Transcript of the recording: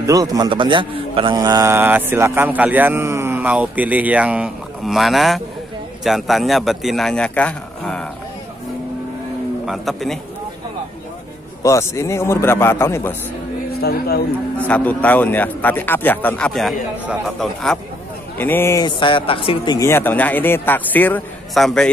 Dulu teman-teman ya. Silakan kalian mau pilih yang mana, jantannya, betinanya kah? Mantap ini. Bos, ini umur berapa tahun nih, Bos? 1 tahun. 1 tahun ya. Tapi up ya, tahun up ya. 1 tahun up. Ini saya taksir tingginya teman-teman. Ini taksir sampai.